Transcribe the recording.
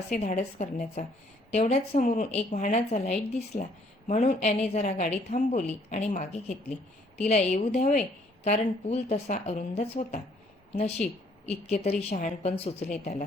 असे धाडस करण्याचा. तेवढ्यात समोरून एक वाहनाचा लाईट दिसला, म्हणून याने जरा गाडी थांबवली आणि मागे घेतली. तिला येऊ द्यावे, कारण पूल तसा अरुंदच होता. नशीब, इतके तरी शहाणपण सुचले त्याला.